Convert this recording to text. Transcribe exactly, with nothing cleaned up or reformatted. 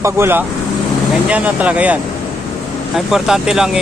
Pag wala, ganyan na talaga yan. Ang importante lang.